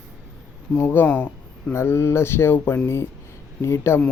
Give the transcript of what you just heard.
முகம் நல்லா ஷேவ் பண்ணி நீட்டாக.